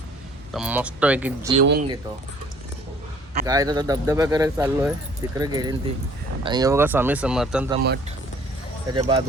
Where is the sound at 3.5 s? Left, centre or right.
Centre.